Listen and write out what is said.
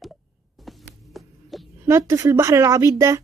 نط في البحر العبيط ده.